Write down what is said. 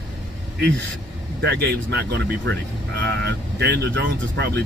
Eesh, that game's not going to be pretty. Daniel Jones is probably